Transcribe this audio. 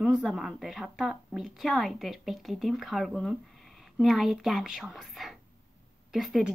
Uzun zamandır, hatta bir iki aydır beklediğim kargonun nihayet gelmiş olması. Göstereceğim.